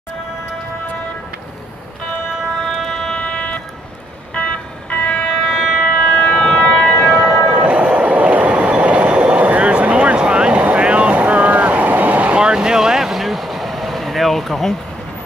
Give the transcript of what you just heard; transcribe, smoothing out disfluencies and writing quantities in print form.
Here's an orange line bound for Cardinal Avenue in El Cajon.